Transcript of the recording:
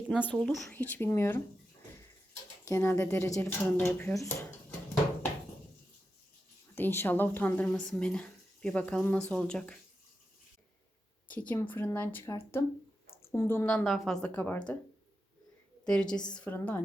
Nasıl olur hiç bilmiyorum. Genelde dereceli fırında yapıyoruz. Hadi inşallah utandırmasın beni. Bir bakalım nasıl olacak. Kekimi fırından çıkarttım. Umduğumdan daha fazla kabardı. Derecesiz fırında.